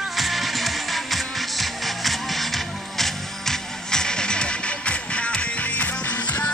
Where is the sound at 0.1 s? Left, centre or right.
Centre.